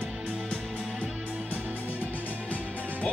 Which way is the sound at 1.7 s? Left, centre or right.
Left.